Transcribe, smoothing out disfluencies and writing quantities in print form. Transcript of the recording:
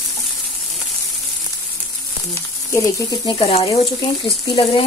ये देखिए कितने करारे हो चुके हैं, क्रिस्पी लग रहे हैं।